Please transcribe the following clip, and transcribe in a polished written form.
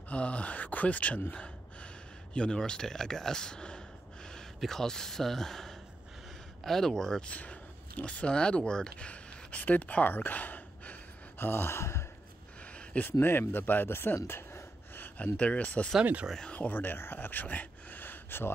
Christian university, I guess, because St. Edward State Park is named by the saint, and there is a cemetery over there actually. So.